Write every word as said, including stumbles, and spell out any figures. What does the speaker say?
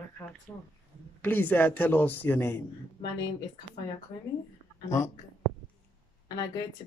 Please uh, tell us your name. My name is Kafaya Kone, and Huh? I, and I go to